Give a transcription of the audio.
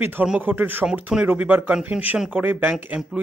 ধর্মঘটের সমর্থনে রবিবার কনভেনশন করে ব্যাংক।